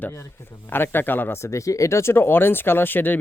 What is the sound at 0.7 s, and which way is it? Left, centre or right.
Speech, left.